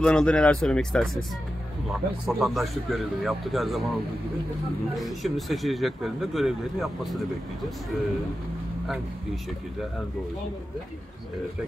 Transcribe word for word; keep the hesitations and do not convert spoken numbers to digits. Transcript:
Kullanıldı, neler söylemek istersiniz? Kullandık. Vatandaşlık görevini yaptık her zaman olduğu gibi. Şimdi seçileceklerin de görevlerini yapmasını bekleyeceğiz. En iyi şekilde, en doğru şekilde. Pek